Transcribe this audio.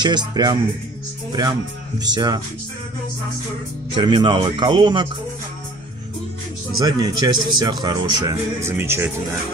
Часть прям вся, терминалы колонок. Задняя часть вся хорошая, замечательная.